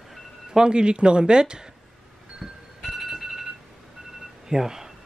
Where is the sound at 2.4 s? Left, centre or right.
Centre.